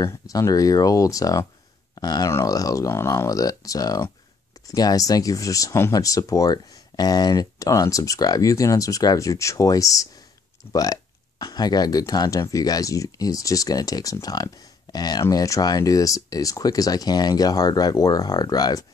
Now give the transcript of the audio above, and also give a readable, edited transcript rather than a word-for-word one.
It's under a year old, so I don't know what the hell's going on with it. So, guys, thank you for so much support, and don't unsubscribe. You can unsubscribe, it's your choice, but I got good content for you guys. It's just going to take some time, and I'm going to try and do this as quick as I can, get a hard drive, order a hard drive.